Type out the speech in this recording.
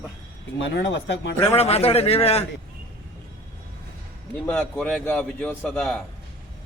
ಈಗ ಮನೋಣ ಹೊಸ್ದಾಗ್. ಪ್ರೇಮಣ, ಮಾತಾಡಿ ನೀವೇ. ನಿಮ್ಮ ಕೊರೆಗ ವಿಜಯೋತ್ಸವದ.